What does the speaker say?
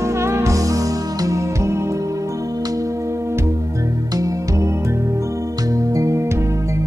(no speech)